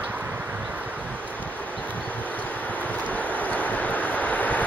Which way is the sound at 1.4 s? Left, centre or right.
Left.